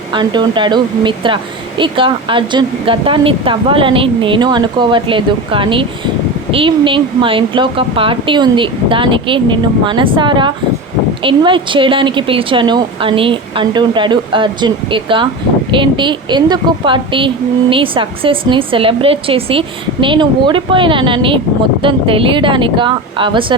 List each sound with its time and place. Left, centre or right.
0.1 s a woman's voice: centre